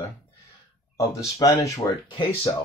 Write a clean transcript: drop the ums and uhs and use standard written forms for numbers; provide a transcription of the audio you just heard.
Of the Spanish word queso.